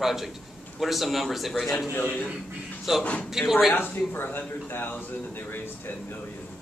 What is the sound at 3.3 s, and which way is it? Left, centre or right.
Speech, centre.